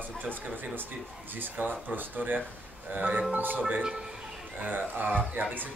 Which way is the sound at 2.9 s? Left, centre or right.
Right.